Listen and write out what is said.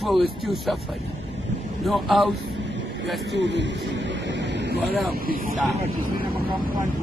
We're still suffering. No house, we are still renting. Twalakwisa?